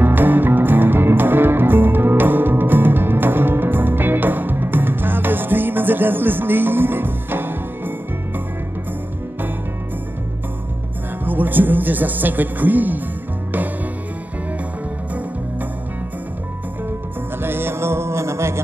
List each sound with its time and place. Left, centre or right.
0.0 s music: right
11.2 s speech: right
17.4 s music: right